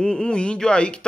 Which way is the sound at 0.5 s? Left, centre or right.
Left.